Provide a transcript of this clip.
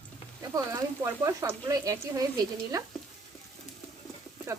দেখো আমি পরপর সবগুলো একই হয়ে ভেজে নিলাম। সব।